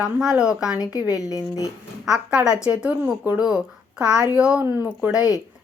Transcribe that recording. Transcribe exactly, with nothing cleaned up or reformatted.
బ్రహ్మలోకానికి వెళ్ళింది. అక్కడ చతుర్ముఖుడు కార్యోన్ముఖుడై.